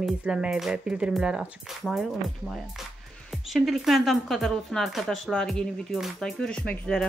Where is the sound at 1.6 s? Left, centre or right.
Centre.